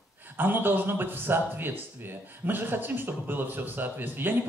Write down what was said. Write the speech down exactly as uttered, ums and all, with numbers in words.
Оно должно быть в соответствии. Мы же хотим, чтобы было все в соответствии. Я не